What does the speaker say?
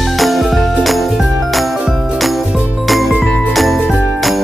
(no speech)